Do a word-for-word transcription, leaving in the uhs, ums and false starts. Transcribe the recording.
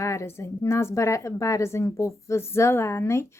Березень. У нас березень був зелений.